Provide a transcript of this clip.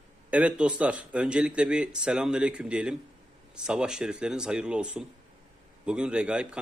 Evet dostlar, öncelikle bir selamünaleyküm diyelim. Sabah şerifleriniz hayırlı olsun. Bugün Regaib.